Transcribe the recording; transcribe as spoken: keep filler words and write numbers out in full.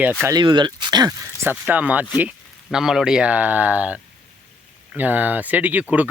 கழிவுகள் சத்தாக மாற்றி நம்மளுடைய செடிக்கு கொடுக்கு.